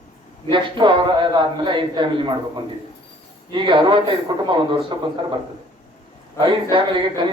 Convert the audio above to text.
Next ಅವರ ಅದಾದ್ಮೇಲೆ 5 family ಮಾಡಬೇಕು ಅಂತಿದ್ದೀವಿ. ಈಗ 65 ಕುಟುಂಬ ಒಂದು ವರ್ಷಕ್ಕೊಂದ್ಸಲ ಬರ್ತದೆ. 5 ಫ್ಯಾಮಿಲಿಗೆ ಕನಿಷ್ಠ.